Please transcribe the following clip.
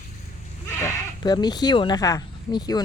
ก็เผื่อมีคิวนะคะ มีคิว